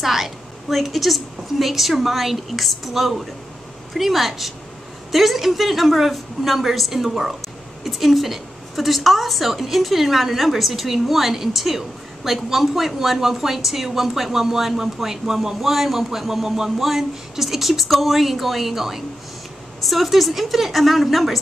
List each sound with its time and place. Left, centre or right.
0.0 s a woman's voice: centre